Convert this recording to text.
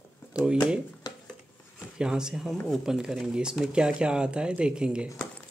तो ये यहाँ से हम ओपन करेंगे, इसमें क्या क्या आता है देखेंगे।